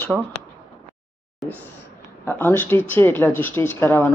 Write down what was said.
છો. અનસ્ટીચ છે એટલે હજુ સ્ટીચ કરાવવાનું.